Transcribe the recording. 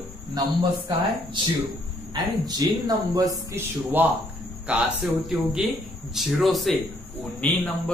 Numbers का है 0। And Jin numbers की शुरुआत कहां से होती होगी? 0 से, उन्हीं नंबर।